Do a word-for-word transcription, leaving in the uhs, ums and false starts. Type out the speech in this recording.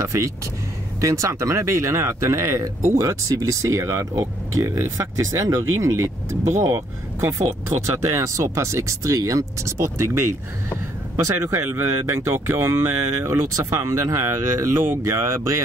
Trafik. Det intressanta med den här bilen är att den är oerhört civiliserad och faktiskt ändå rimligt bra komfort trots att det är en så pass extremt sportig bil. Vad säger du själv, Bengt-Åke, om att lotsa fram den här låga, breda